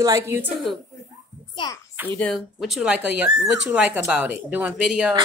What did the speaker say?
Like YouTube? Yes. You do? What you like about it? Doing videos?